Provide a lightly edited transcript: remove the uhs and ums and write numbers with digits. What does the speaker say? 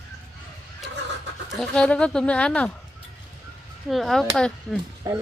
Cái đó có tụi mình ăn nào. Ừ, ok. Ừ.